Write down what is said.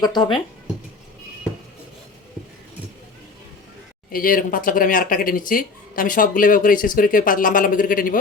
করতে হবে। এই যে এরকম পাতলা করে আমি আরেকটা কেটে নিচ্ছি। তো আমি সবগুলো এভাবে করে সাইজ করে লম্বা লম্বা করে কেটে নিব।